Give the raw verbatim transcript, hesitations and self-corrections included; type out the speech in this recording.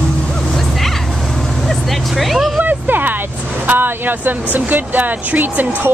What's that? What's that tree? What was that? Uh, you know, some, some good uh, treats and toys.